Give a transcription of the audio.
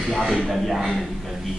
Fiabe italiane di Calvino.